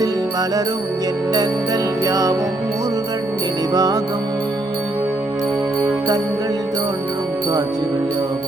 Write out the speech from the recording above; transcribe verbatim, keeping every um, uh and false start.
மலரும் எண்ணங்கள் யாவும் முருகன் நினைவாகும். கண்களில் தோன்றும் காட்சிகள் யாவும்.